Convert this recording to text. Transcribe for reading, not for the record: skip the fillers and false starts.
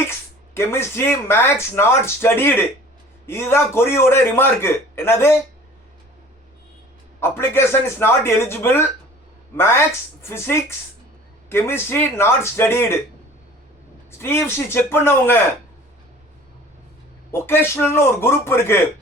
Chemistry, maths not studied. இதுதான் கொரியோட remark. என்னது? Application is not eligible, maths, physics, chemistry not studied. TFC check பண்ணவங்க. ஒகேஷனல்னு ஒரு group இருக்கு.